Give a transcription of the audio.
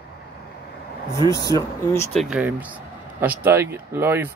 Vue sur Instagram. Hashtag Live.